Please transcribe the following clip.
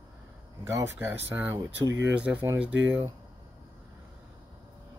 Goff got signed with 2 years left on his deal.